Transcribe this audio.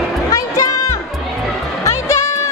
愛ちゃん、愛ちゃん。